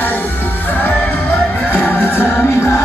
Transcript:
เธอไม่รัก